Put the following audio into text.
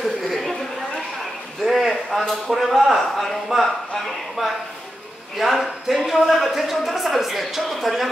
で、これは天井の高さがですね、ちょっと足りなく。